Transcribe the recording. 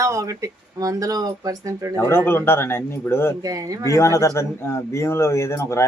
ఒకటి 100లో 1% ఎవరో ఒకరు ఉంటారండి అన్ని. ఇప్పుడు ఇంకా బియ్యం అన్న తర్వాత బియ్యంలో ఏదైనా ఒక.